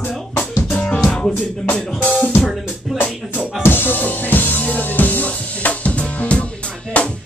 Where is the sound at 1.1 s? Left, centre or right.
Centre.